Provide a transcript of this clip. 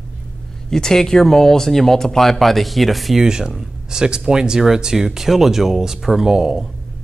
You take your moles and you multiply it by the heat of fusion, 6.02 kilojoules per mole.